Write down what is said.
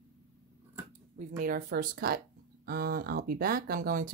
We've made our first cut. I'll be back. I'm going to